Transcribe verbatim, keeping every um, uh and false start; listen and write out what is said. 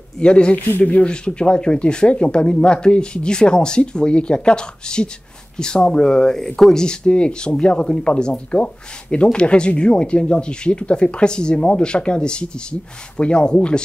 Il y a des études de biologie structurale qui ont été faites, qui ont permis de mapper ici différents sites. Vous voyez qu'il y a quatre sites qui semblent coexister et qui sont bien reconnus par des anticorps. Et donc les résidus ont été identifiés tout à fait précisément de chacun des sites ici. Vous voyez en rouge le